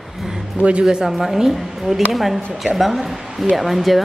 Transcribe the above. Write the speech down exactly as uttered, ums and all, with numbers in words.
Gue juga sama, ini hoodie-nya manja banget. Iya, manja banget.